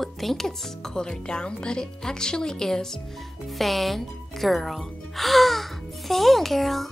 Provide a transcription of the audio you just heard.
Would think it's cooler down, but it actually is. Fangirl. Fangirl.